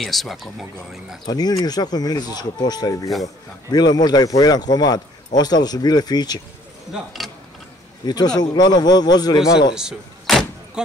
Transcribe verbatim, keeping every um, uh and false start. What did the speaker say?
Nije svako mogao imati. Pa nije ni u svakoj milicijskoj postaji bilo. Da, tako. Bilo je možda i po jedan komad, a ostalo su bile fiće. Da. I to su uglavnom vozili malo. Su.